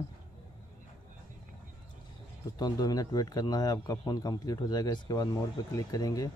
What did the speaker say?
दोस्तों 2 minute wait करना है, आपका फ़ोन कंप्लीट हो जाएगा। इसके बाद मोर पे क्लिक करेंगे।